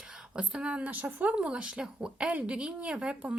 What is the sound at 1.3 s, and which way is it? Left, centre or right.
Speech, centre.